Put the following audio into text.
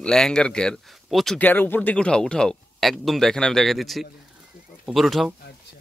লেহেঙ্গার ঘের প্রচুর, ঘেরের উপর দিকে উঠাও উঠাও একদম, দেখেন আমি দেখাই দিচ্ছি, উপর উঠাও।